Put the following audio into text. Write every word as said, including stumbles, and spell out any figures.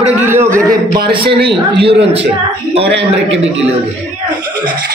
गीले हो गए थे बारिश से नहीं, यूरिन से, और एमरे के भी गीले हो गए।